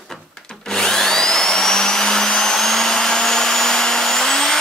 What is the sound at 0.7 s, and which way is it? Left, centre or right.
Vacuum cleaner, centre.